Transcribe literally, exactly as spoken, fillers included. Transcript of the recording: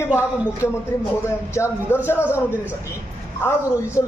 बाब मुख्यमंत्री महोदयांच्या निदर्शनास आणून देण्यासाठी आज रोजीचं.